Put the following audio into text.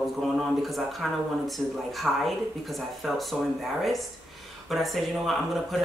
Was going on, because I kind of wanted to like hide because I felt so embarrassed. But I said, you know what, I'm gonna put it